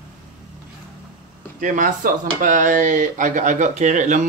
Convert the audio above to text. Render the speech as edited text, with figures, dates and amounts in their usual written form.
Okey, masak sampai agak-agak carrot lembut.